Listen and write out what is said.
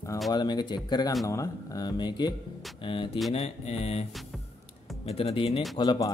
ඔයාලා මේක චෙක් කරගන්න ඕන. මේකේ තියෙන මෙතන තියෙන්නේ කොළ පාට.